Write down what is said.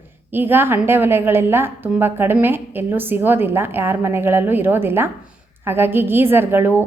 ಈಗ ಹಂಡೆ ಒಲೆಗಳೆಲ್ಲ ತುಂಬ ಕಡಿಮೆ, ಎಲ್ಲೂ ಸಿಗೋದಿಲ್ಲ, ಯಾರ ಮನೆಗಳಲ್ಲೂ ಇರೋದಿಲ್ಲ. ಹಾಗಾಗಿ ಗೀಝರ್ಗಳು.